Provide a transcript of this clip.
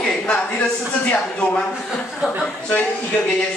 OK，那你的十字架很多吗？所以一个给耶。